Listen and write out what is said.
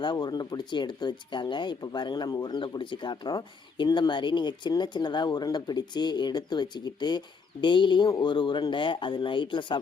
உருண்டை பிடிச்சி எடுத்து வச்சுக்காங்க. இப்போ பாருங்கள், நம்ம உருண்டை பிடிச்சி காட்டுறோம். இந்த மாதிரி நீங்கள் சின்ன சின்னதாக உருண்டை பிடிச்சி எடுத்து வச்சுக்கிட்டு டெய்லியும் ஒரு உருண்டை அது நைட்டில்.